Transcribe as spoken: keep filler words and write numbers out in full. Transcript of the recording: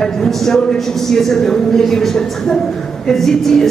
المستوى كتشوف السياسات العمومية كيفاش كتخدم، كتزيد.